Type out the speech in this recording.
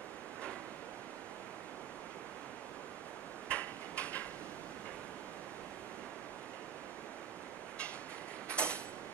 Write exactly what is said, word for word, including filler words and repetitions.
(no speech)